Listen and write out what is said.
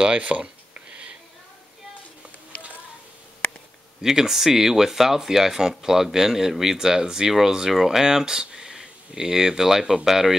iPhone. You can see without the iPhone plugged in, it reads at 00 amps. The LiPo battery